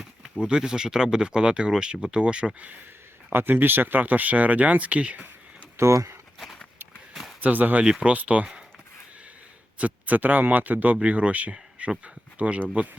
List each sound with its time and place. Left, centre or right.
0.4 s speech: centre
3.3 s speech: right
5.7 s speech: right
7.1 s a sound: centre
7.4 s speech: right
9.7 s speech: right